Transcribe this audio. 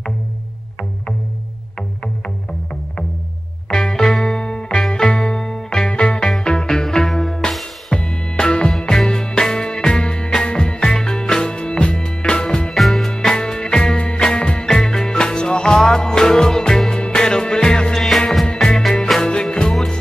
It's a hard world, get a blessing, the good.